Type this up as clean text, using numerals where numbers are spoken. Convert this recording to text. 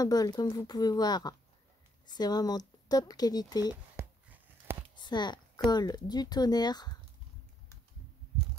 Un bol, comme vous pouvez voir, c'est vraiment top qualité. Ça colle du tonnerre.